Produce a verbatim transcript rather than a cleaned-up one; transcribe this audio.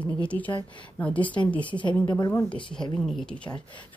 Negative charge. Now this time this is having double bond, this is having negative charge.